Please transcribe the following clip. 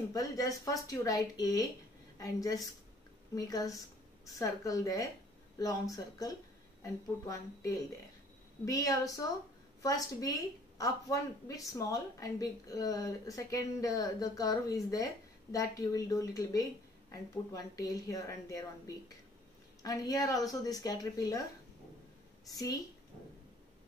Simple, just first you write A and just make a circle there, long circle, and put one tail there. B also, first B up one bit small and big, second the curve is there, that you will do little big and put one tail here and there one beak. And here also this caterpillar, C.